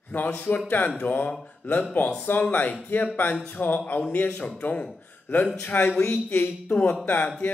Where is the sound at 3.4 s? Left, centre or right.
Left.